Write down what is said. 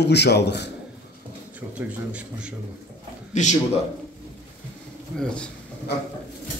Kuş aldık. Çok da güzelmiş maşallah. Dişi bu da. Evet.